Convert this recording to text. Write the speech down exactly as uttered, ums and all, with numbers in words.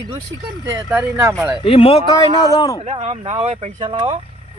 ડોશી કેમ છે તારી ના મળે. ઈ મોકાય ના જાણું. એટલે આમ ના હોય, પૈસા લાવો.